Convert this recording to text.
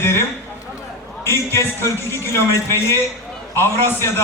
Ederim. İlk kez 42 kilometreyi Avrasya'da.